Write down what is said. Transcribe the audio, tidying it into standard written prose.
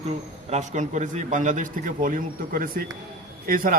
হ্রাসকরণ করেছি, বাংলাদেশ থেকে পোলিও মুক্ত করেছি। এছাড়া।